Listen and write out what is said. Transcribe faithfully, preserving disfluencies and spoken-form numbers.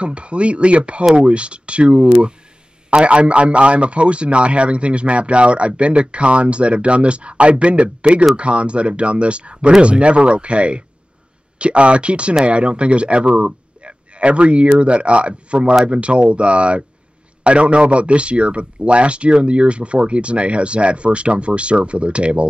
Completely opposed to. I, I'm I'm I'm opposed to not having things mapped out. I've been to cons that have done this. I've been to bigger cons that have done this, but Really? It's never okay. Uh, Kitsune, I don't think has ever, every year that, uh, from what I've been told, uh, I don't know about this year, but last year and the years before, Kitsune has had first come, first serve for their table.